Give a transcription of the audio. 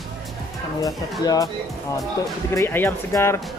Samira Safia. Untuk kategori ayam segar.